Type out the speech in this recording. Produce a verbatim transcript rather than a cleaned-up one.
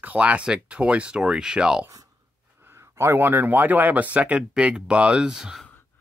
Classic Toy Story shelf. Probably wondering, why do I have a second Big Buzz?